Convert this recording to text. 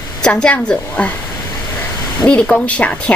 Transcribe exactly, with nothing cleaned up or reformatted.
长这样子，哎，你的讲啥听。